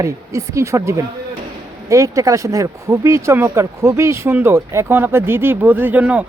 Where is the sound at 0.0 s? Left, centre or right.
Right.